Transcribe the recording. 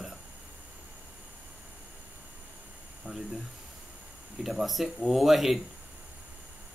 හරිද? ඊට පස්සේ ඕවර්හෙඩ්.